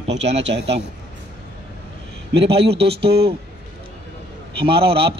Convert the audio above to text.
पहुंचाना चाहता हूं। मेरे भाई और दोस्तों, हमारा और आपका।